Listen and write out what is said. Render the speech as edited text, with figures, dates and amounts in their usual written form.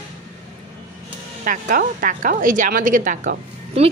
তাকাও তাকাও, এই যে আমার দিকে তাকাও। তুমি।